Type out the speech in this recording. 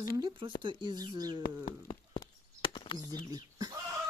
Землі, просто із землі.